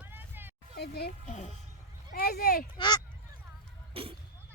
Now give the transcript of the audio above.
এই যে। এই যে।